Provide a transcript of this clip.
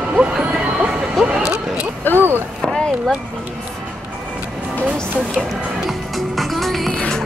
Ooh, I love these. Those are so cute.